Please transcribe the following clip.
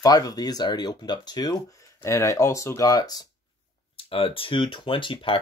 5 of these. I already opened up 2, and I also got two 20-pack.